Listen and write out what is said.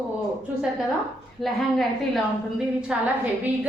చూసారు కదా, లెహంగా అయితే ఇలా ఉంటుంది. ఇది చాలా హెవీగా.